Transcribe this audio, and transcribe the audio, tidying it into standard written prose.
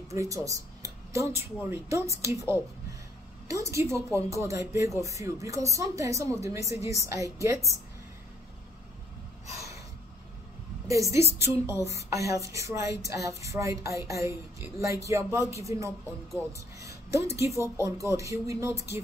Liberate us. Don't worry, don't give up. Don't give up on God, I beg of you, because sometimes some of the messages I get, there's this tune of I have tried, I have tried, I like you're about giving up on God. Don't give up on God. He will not give.